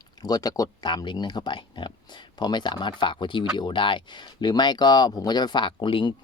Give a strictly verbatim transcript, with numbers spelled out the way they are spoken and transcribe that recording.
ก็จะกดตามลิงก์นั้นเข้าไปนะครับ เพราะไม่สามารถฝากไว้ที่วิดีโอได้ หรือไม่ก็ผมก็จะไปฝากลิงก์